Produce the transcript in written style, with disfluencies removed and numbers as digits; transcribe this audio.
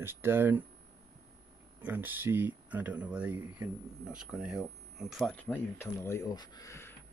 This down and see. I don't know whether you can, that's going to help. In fact, I might even turn the light off.